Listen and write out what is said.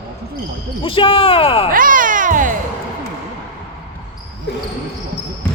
Good shot! 네.